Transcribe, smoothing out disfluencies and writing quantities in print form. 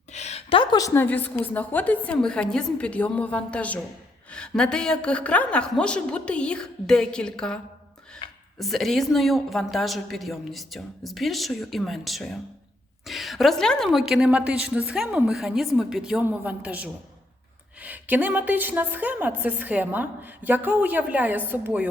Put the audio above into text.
Також на візку знаходиться механізм підйому вантажу. На деяких кранах може бути їх декілька з різною вантажопідйомністю, з більшою і меншою. Розглянемо кінематичну схему механізму підйому вантажу. Кінематична схема – це схема, яка уявляє собою